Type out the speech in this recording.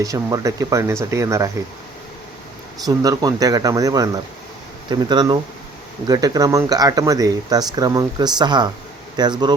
100% पळण्यासाठी येणार आहे. सुंदर कोणत्या गटामध्ये पळणार? तर मित्रांनो, गट क्रमांक 8मध्ये तास क्रमांक 6, त्याचबरोबर.